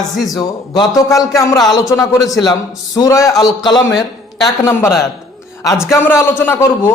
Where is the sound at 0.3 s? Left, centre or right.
Left.